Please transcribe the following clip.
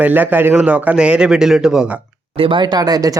എല്ലാ കാര്യങ്ങളും നോക്കാം, നേരെ വീഡിയോയിലോട്ട് പോകാം. ആദ്യമായിട്ടാണ് എന്റെ